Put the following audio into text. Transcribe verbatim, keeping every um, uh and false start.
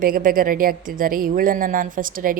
ಬೇಗ ಬೇಗ ರೆಡಿ ಆಗ್ತಿದ್ದಾರೆ. ಇವಳನ್ನು ನಾನು ಫಸ್ಟ್ ರೆಡಿ.